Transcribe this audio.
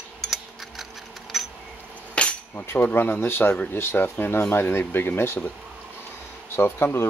I tried running this over it yesterday afternoon and I made an even bigger mess of it. So I've come to the